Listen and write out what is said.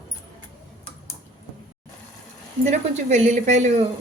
ఇందులో కొంచెం వెల్లుల్లిపాయలు